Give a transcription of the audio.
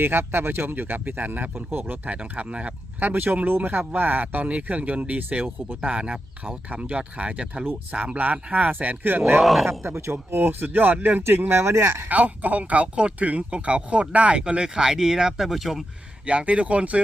ดีครับท่านผู้ชมอยู่กับพี่สันนะครับพลโคกรถถ่ายทองคำนะครับท่านผู้ชมรู้ไหมครับว่าตอนนี้เครื่องยนต์ดีเซลคูโบต้านะครับเขาทำยอดขายจะทะลุ3ล้าน5แสนเครื่องแล้วนะครับท่านผู้ชมโอ้สุดยอดเรื่องจริงไหมวะเนี่ยเอาก็ของเขาโคตรถึงของเขาโคตรได้ก็เลยขายดีนะครับท่านผู้ชม อย่างที่ทุกคนซื้อ